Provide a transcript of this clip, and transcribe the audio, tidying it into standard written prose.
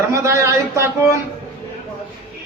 धर्मादाय आयुक्ताकून।